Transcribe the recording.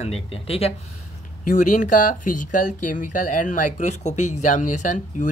देखते हैं, ठीक है। यूरिन का physical, chemical and microscopic examination.